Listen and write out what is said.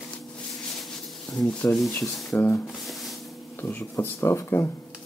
Металлическая тоже подставка.